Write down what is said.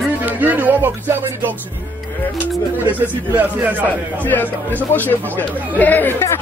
During the warm up, you see how many dunks you do? People dey say, see player, see hairstyle, see hairstyle. They suppose shave this guy.